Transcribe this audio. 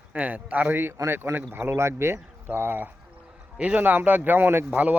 হ্যাঁ, তারই অনেক অনেক ভালো লাগবে। তা এই জন্য আমরা গ্রাম অনেক ভালো।